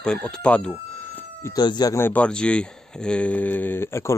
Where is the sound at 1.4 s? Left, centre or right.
Left.